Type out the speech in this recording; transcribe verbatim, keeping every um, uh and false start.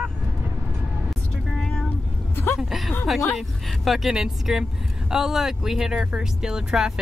Instagram. Fucking, fucking Instagram. Oh look, we hit our first deal of traffic.